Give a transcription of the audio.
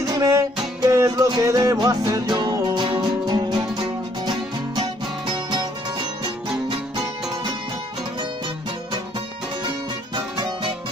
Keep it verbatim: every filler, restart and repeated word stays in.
Dime qué es lo que debo hacer yo.